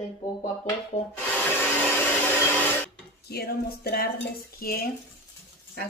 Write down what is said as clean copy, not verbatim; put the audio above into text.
Poco a poco. Quiero mostrarles que